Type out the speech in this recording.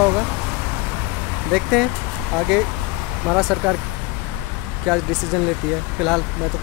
होगा। देखते हैं आगे महाराष्ट्र सरकार क्या डिसीजन लेती है। फिलहाल मैं तो।